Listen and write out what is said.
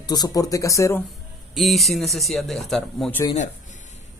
Tu soporte casero y sin necesidad de gastar mucho dinero.